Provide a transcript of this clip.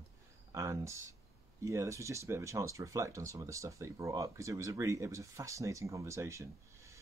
And yeah, this was just a bit of a chance to reflect on some of the stuff that he brought up, because it was a fascinating conversation.